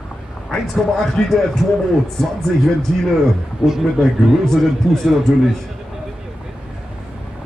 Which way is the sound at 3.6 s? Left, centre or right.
Right.